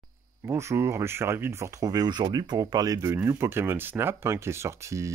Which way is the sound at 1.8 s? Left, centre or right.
Right.